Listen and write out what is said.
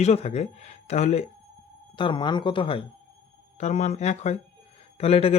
Zero থাকে, তাহলে তার মান কত হয়? তার মান 1 হয়। তাহলে এটাকে